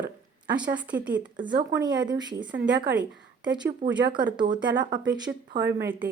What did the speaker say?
अशा स्थितीत जो कोणी या दिवशी संध्याकाळी त्याची पूजा करतो त्याला अपेक्षित फळ मिळते.